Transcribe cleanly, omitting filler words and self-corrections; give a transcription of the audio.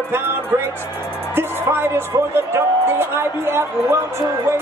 Pound greats. This fight is for the IBF welterweight.